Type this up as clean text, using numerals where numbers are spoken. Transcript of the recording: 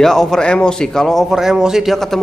Dia over emosi. Kalau over emosi dia ketemu.